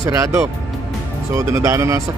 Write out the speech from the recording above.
Sarado. So dinadaanan ng